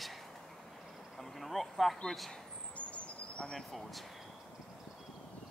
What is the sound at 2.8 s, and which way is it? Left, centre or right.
Vehicle, left.